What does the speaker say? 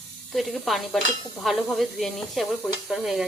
তো এটাকে পানি পাল্টে খুব ভালোভাবে ধুয়ে নিয়েছি, একবার পরিষ্কার হয়ে গেছে।